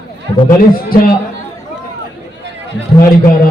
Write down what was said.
ಒಬ್ಬ ಬಲಿಷ್ಠ ದಾಳಿಗಾರ.